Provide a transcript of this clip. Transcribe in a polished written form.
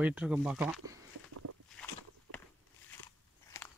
போயிட்டுருக்கோம், பார்க்கலாம்.